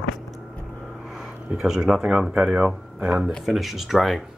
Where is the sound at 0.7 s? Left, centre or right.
Centre.